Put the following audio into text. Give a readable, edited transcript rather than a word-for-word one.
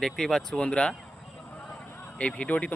দেখতেই পাচ্ছ বন্ধুরা, এই ভিডিওটি।